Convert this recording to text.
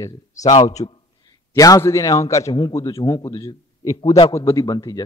જશે, સાવ ચૂપ. ત્યાં સુધી એને અહંકાર છે, હું કૂદું છું, હું કૂદું છું, એ કુદાકૂદ બધી બંધ થઈ જશે.